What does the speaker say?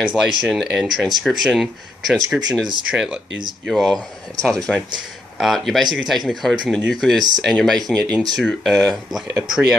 Translation and transcription. Transcription is your, it's hard to explain. You're basically taking the code from the nucleus and you're making it into like a pre.